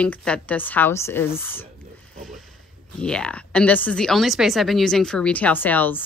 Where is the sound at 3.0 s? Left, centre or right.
Centre.